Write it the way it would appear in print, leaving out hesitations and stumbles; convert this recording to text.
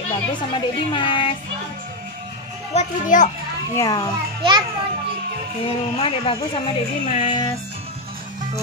Bagus sama Dek Dimas. Buat video. Ya. Ya. Di rumah Dek Bagus sama Dek Dimas.